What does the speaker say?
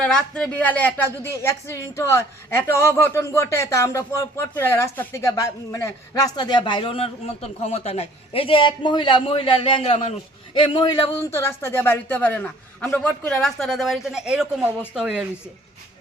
রাত্রে বিকালে একটা যদি অ্যাক্সিডেন্ট হয়, একটা অঘটন ঘটে, তা আমরা পট করে রাস্তার থেকে মানে রাস্তা দিয়ে বাইরনোর মতন ক্ষমতা নাই। এই যে এক মহিলা ল্যাংড়া মানুষ, এই মহিলা পর্যন্ত রাস্তা দিয়ে বাড়িতে পারে না, আমরা পট করে রাস্তাটা দিয়ে বাড়িতে না, এরকম অবস্থা হয়ে রয়েছে।